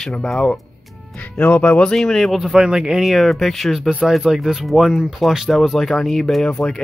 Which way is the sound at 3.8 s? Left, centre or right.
Centre.